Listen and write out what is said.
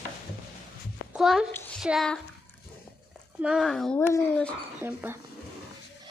Comme ça. Мама, өзің ба?